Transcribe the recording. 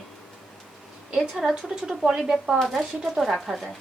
এছাড়া ছোট ছোট পলি ব্যাগ পাওয়া যায়, সেটা তো রাখা যায়।